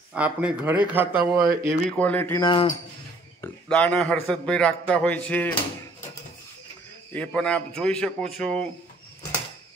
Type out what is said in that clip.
આપણે ઘરે ખાતા હોય એવી ક્વોલિટીના દાણા હર્ષદભાઈ રાખતા હોય છે, એ પણ આપ જોઈ શકો છો.